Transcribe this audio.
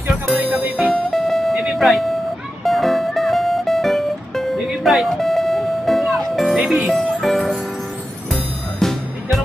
Picture ka muna ito, baby. Baby Bright. Baby Bright. Baby. Picture.